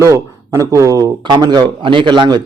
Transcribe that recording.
మనకు కామన్గా అనేక లాంగ్వేజ్.